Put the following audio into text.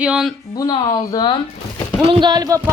Bunu aldım. Bunun galiba.